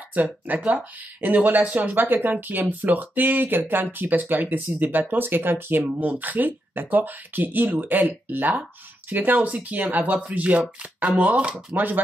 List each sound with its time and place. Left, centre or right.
0.1 s speech: right
11.7 s speech: right